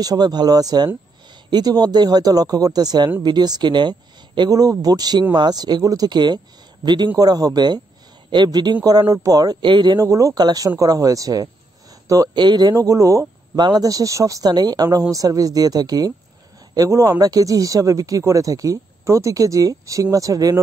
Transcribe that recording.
সবাই ভালো আছেন। ইতিমধ্যেই হয়তো লক্ষ্য করতেছেন ভিডিও স্ক্রিনে এগুলো বুট শিং মাছ, এগুলো থেকে ব্রিডিং করা হবে। এই ব্রিডিং করানোর পর এই রেণুগুলো কালেকশন করা হয়েছে। তো এই রেণুগুলো বাংলাদেশের সব স্থানেই আমরা হোম সার্ভিস দিয়ে থাকি। এগুলো আমরা কেজি হিসাবে বিক্রি করে থাকি। প্রতি কেজি শিং মাছের রেণুর